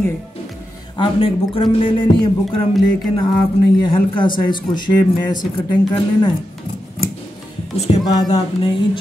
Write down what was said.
आपने एक बुकरम ले लेनी है। बुकरम लेके ना आपने ये हल्का सा इसको शेप में ऐसे कटिंग कर लेना है। उसके बाद आपने इंच।